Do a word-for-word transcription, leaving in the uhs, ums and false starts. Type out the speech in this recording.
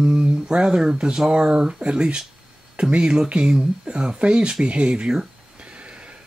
Rather bizarre, at least to me looking, uh, phase behavior.